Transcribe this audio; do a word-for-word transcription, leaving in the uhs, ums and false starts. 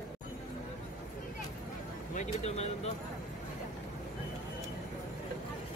মাইটি ভিতরে মানে তো।